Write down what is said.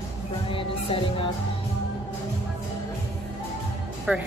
Brian is setting up for